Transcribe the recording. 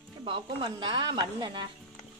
Cái bột của mình đã mịn rồi nè.